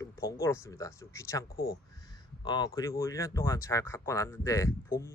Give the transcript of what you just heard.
좀 번거롭습니다. 좀 귀찮고 그리고 1년 동안 잘 갖고 놨는데 봄.